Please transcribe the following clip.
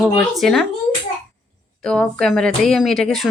হচ্ছে না, তো অফ ক্যামেরাতেই আমি এটাকে।